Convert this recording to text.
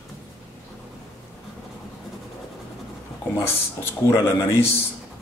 Un poco más oscura la nariz.